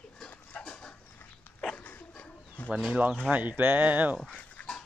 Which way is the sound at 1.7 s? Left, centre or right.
Left.